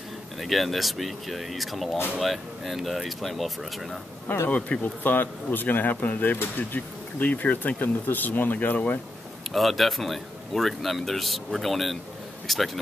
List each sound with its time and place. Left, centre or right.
0.4 s speech: centre
4.5 s speech: left
9.5 s speech: centre